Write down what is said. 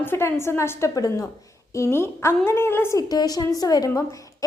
Confidence നഷ്ടപ്പെടുന്നു. ഇനി അങ്ങനെയുള്ള സിറ്റുവേഷൻസ് വരുമ്പം.